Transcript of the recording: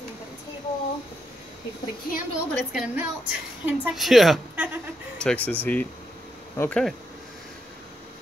We put a table. We put a candle, but it's gonna melt in Texas. Yeah. Texas heat. Okay.